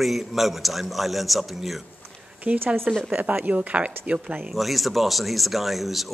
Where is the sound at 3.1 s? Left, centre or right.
Right.